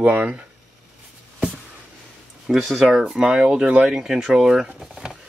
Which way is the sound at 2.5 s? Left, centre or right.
Centre.